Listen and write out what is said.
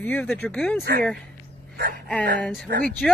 View of the Dragoons here, and we